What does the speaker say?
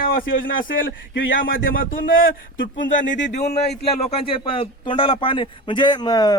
आवास योजना असेल किंवा या माध्यमातून तुटपुंजा निधी देऊन इथल्या लोकांचे तोंडाला पाणी म्हणजे.